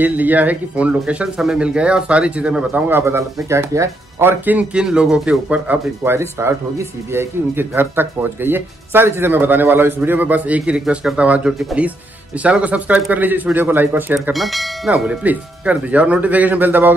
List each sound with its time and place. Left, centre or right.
0.0 s speech: centre